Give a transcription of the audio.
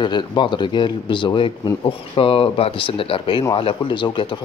بعض الرجال بالزواج من أخرى بعد سن 40، وعلى كل زوجة.